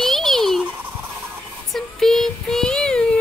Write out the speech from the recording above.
It's a baby.